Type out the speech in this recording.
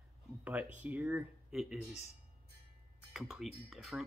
But here it is completely different.